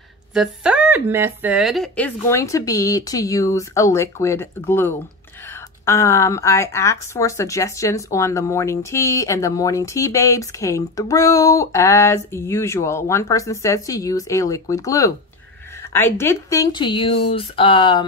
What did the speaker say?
The third method is going to be to use a liquid glue. I asked for suggestions on the morning tea, and the morning tea babes came through as usual. One person says to use a liquid glue. I did think to use